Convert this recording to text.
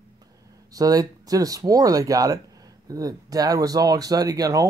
So they just swore they got it. Dad was all excited to get home.